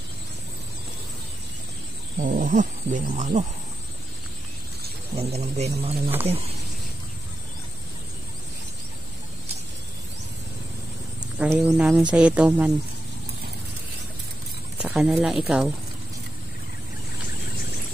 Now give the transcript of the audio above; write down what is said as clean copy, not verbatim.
Oo, buena mano. Ganda ng buena mano natin. Ayaw namin sa ito man. Tsaka na lang ikaw.